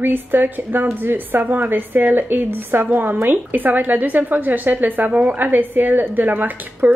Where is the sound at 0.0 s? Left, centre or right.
Right.